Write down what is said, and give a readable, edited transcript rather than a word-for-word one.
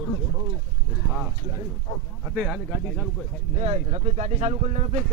હા, હાલે ગાડી ચાલુ કર. રફીક, ગાડી ચાલુ કરી લે રફીક.